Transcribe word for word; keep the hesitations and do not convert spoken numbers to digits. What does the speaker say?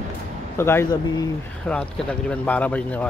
तो गाइस अभी रात के तकरीबन बारह बजने वाले।